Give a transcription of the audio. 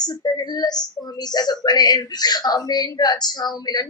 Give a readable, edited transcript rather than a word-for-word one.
இல்ல சுவாமி தகப்பனே. ஆமென் ராஜா, உம்மை.